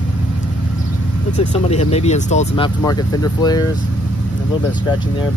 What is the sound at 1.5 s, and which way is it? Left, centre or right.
Speech, centre.